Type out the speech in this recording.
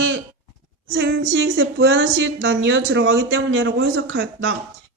생식세포에 하나씩 나뉘어 들어가기 때문이라고 해석하였다.